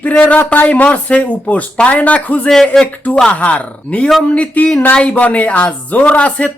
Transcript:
পিঁপড়েরা তাই মরছে উপোস, পায় না খুঁজে একটু আহার। নিয়ম নীতি নাই বনে আজ, জোর আছে।